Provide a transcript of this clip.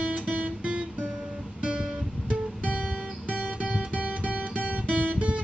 (no speech)